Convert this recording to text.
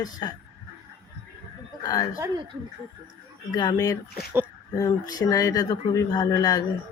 আর গ্রামের সিনারিটা তো খুবই ভালো লাগে।